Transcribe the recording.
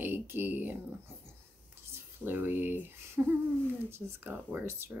Achy and just fluey. It just got worse.